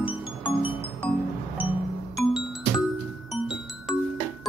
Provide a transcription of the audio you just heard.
(no speech)